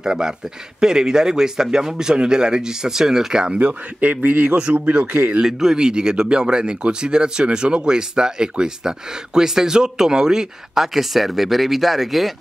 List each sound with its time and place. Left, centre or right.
0.0 s speech: centre
3.6 s a man's voice: right
5.4 s speech: centre